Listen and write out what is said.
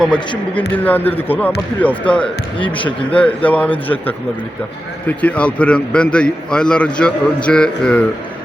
Için bugün dinlendirdik onu ama playoff'ta iyi bir şekilde devam edecek takımla birlikte. Peki Alperen, ben de aylarca önce